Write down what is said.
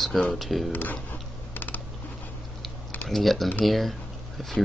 Go to and get them here. If you